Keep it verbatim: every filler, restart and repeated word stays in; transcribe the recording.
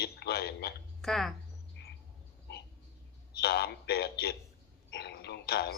ดไว้ไหม ค่ะ สามแปดเจ็ด ลงท้าย